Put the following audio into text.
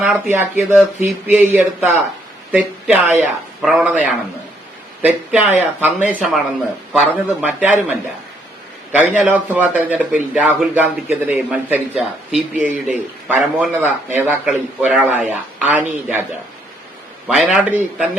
സ്ഥാനാർത്ഥിയാക്കിയത് CPI എടുത്ത തെറ്റായ പ്രവണതയാണെന്ന്, തെറ്റായ സന്ദേശമാണെന്ന് പറഞ്ഞത് മറ്റാരുമല്ല, കഴിഞ്ഞ ലോക്സഭാ തെരഞ്ഞെടുപ്പിൽ രാഹുൽ ഗാന്ധിക്കെതിരെ മത്സരിച്ച CPIയുടെ പരമോന്നത നേതാക്കളിൽ ഒരാളായ ആനി രാജ. വയനാട്ടിൽ തന്നെ.